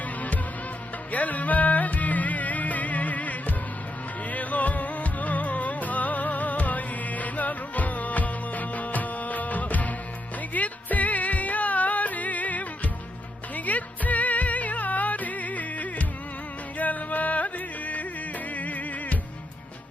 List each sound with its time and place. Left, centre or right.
1.1 s music: left